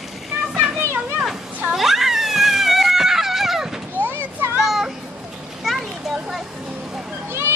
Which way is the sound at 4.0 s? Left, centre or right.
Right.